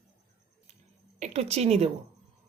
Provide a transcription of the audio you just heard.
একটু চিনি দেবো।